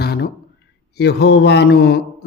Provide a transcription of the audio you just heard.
యెహోవాను.